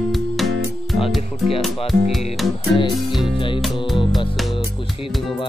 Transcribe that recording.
आधे फुट के आसपास की है इसकी ऊंचाई। तो बस कुछ ही दिनों बाद।